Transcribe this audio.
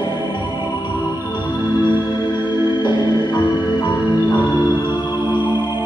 (no speech)